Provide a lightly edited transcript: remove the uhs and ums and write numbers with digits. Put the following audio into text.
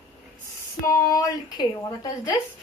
Small k. What is this?